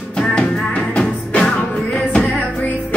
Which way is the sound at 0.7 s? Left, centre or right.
Left.